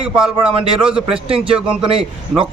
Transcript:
పాల్పడమంటే ఈరోజు ప్రశ్నించే గొంతుని.